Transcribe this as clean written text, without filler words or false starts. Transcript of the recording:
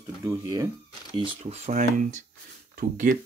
To do here is to get.